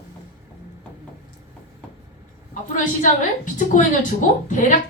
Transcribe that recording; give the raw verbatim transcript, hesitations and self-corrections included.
앞으로의 시장을 비트코인을 두고 대략.